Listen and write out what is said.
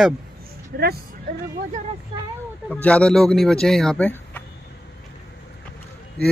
वो जो रास्ता है वो तो अब ज़्यादा लोग नहीं बचे हैं यहाँ पे। ये।